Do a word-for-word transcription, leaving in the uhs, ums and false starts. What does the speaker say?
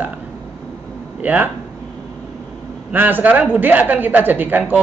Ya. Nah, sekarang Budi akan kita jadikan.